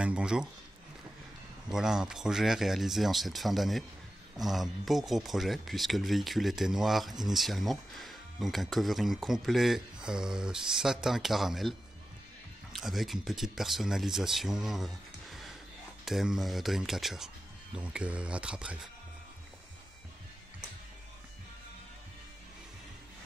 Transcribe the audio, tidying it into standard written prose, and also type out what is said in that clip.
Bonjour. Voilà un projet réalisé en cette fin d'année. Un beau gros projet puisque le véhicule était noir initialement. Donc un covering complet satin caramel avec une petite personnalisation thème Dreamcatcher, donc attrape-rêve.